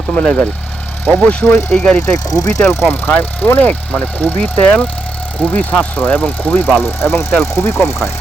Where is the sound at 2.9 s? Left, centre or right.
Left.